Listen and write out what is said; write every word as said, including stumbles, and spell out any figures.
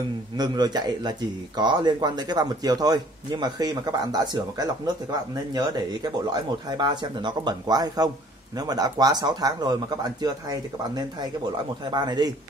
Ngừng rồi chạy là chỉ có liên quan đến cái van một chiều thôi. Nhưng mà khi mà các bạn đã sửa một cái lọc nước thì các bạn nên nhớ để ý cái bộ lõi một hai ba xem là nó có bẩn quá hay không. Nếu mà đã quá sáu tháng rồi mà các bạn chưa thay thì các bạn nên thay cái bộ lõi một hai ba này đi.